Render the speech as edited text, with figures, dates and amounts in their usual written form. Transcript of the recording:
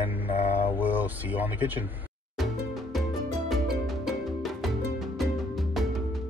And we'll see you on the kitchen.